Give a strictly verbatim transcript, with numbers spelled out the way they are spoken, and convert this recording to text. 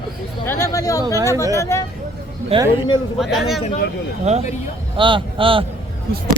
હે? હા હા હા.